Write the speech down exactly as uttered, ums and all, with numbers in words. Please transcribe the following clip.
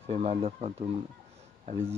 Fè madan Fantom. Sa vle di.